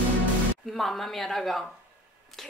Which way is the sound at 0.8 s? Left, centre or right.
Centre.